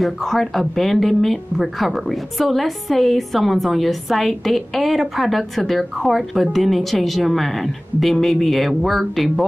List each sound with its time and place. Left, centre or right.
0.0 s speech: centre